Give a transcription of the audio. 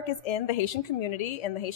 Is in the Haitian community, in the Haitian